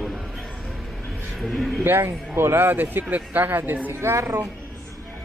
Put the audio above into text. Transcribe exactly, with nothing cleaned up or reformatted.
Vean, voladas de chicle, cajas de cigarro.